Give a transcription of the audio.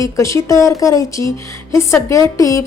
कशी तयार करायची हे सगळ्या टिप्स.